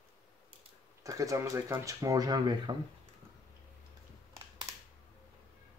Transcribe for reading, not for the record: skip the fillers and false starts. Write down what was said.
Takacağımız ekran çıkma orijinal bir ekran.